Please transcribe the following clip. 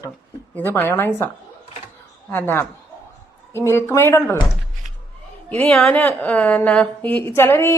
ഇത് മയോണൈസാണ്. എന്നാ ഈ മിൽക്ക് മെയ്ഡ് ഉണ്ടല്ലോ, ഇത് ഞാൻ എന്നാ ഈ ചിലർ.